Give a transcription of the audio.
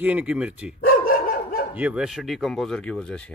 इनकी मिर्ची ये वेस्ट डिकम्पोजर की वजह से।